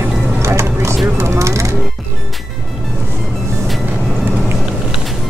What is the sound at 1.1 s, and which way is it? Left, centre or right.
Music, right.